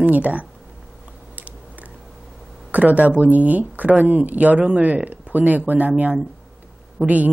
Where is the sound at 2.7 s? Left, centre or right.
Right.